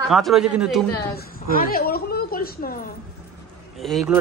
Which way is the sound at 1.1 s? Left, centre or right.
Left.